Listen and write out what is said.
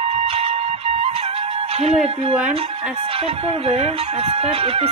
Hello everyone, আজকের পর্বে আজকের।